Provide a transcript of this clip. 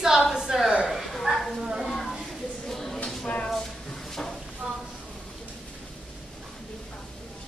Officer. Wow.